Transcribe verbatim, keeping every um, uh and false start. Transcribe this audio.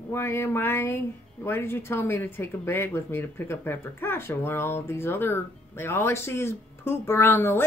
Why am I, why did you tell me to take a bag with me to pick up after Kasha when all of these other, like, all I see is poop around the lake?